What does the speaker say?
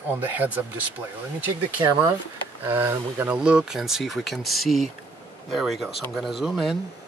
On the heads-up display. Let me take the camera and we're gonna look and see if we can see. There we go. So I'm gonna zoom in.